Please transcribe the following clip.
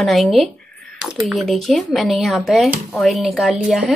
बनाएंगे। तो ये देखिए मैंने यहाँ पे ऑयल निकाल लिया है।